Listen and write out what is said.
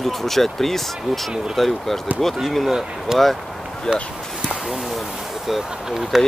Будут вручать приз лучшему вратарю каждый год именно В. Яшину. Он это.